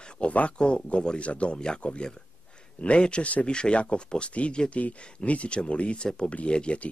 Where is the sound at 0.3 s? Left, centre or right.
Left.